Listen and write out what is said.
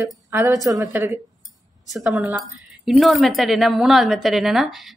அதை வச்சு ஒரு மெத்தடுக்கு சுத்தம் பண்ணலாம். இன்னொரு மெத்தட் என்ன, மூணாவது மெத்தட் என்னென்னா,